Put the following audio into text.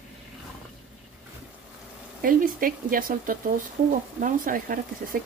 El bistec ya soltó todo su jugo. Vamos a dejar que se seque.